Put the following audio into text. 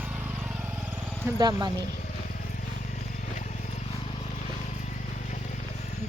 Damani.